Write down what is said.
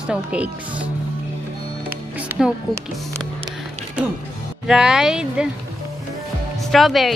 Snow cakes. Snow cookies. Dried strawberry.